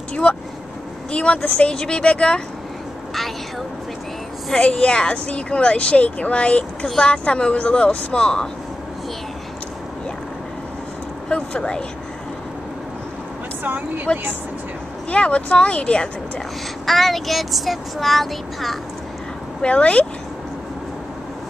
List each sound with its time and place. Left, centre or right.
0.1 s vehicle: left
1.1 s speech: left
1.7 s speech: left
4.6 s speech: left
11.2 s speech: left
13.7 s speech: right
15.0 s speech: left
16.8 s speech: centre
19.6 s speech: left